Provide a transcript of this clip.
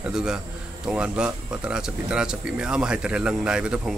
ꯑꯗꯨꯒ ꯇꯣꯉꯥꯟꯕ ꯂꯨꯄꯥ 10 ꯆꯠꯄꯤ, 10 ꯆꯠꯄꯤ ꯃꯌꯥꯝ ꯑꯃ ꯍꯥꯏꯇꯥꯔꯦ, ꯂꯪ ꯅꯥꯏꯕꯗ ꯐꯪꯕ꯫